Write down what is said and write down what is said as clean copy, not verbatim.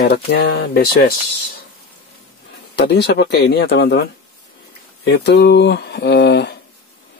Mereknya Beswes. Tadinya saya pakai ini ya teman-teman. Itu.